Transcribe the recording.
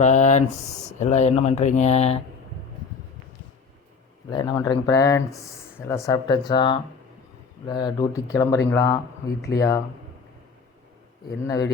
Friends, எல்லாம் என்ன பண்ணுறீங்க? எல்லாம் என்ன பண்ணுறீங்க ஃப்ரெண்ட்ஸ்? எல்லாம் சாப்பிட்டாச்சா? இல்லை டியூட்டி கிளம்புறீங்களா? வீட்லையா? என்ன?